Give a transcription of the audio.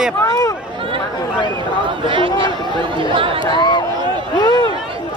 ប។